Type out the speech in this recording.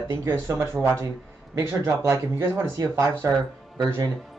Thank you guys so much for watching. Make sure to drop a like if you guys want to see a 5-star version.